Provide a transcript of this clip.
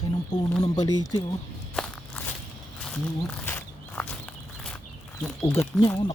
Ng puno ng balete, oh. Ayan, oh. Yung ugat niya, oh.